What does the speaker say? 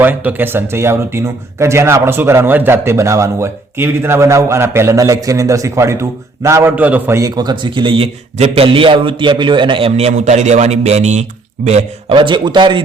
હોય તો કે સંચય આવૃત્તિનું, કે જેના આપણે શું કરવાનું હોય? જાતે બનાવવાનું હોય. કેવી રીતના બનાવવું, આના પહેલાના લેક્ચરની અંદર શીખવાડ્યું હતું. ના આવડતું હોય તો ફરી એક વખત શીખી લઈએ. જે પહેલી આવૃત્તિ આપેલી હોય એને એમની એમ ઉતારી દેવાની, બેની બે. હવે જે ઉતારી